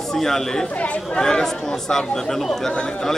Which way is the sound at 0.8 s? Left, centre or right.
Left.